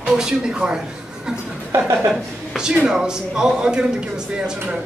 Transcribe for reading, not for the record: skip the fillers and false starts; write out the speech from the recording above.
Oh, she'll be quiet. She knows. I'll get him to give us the answer in a minute.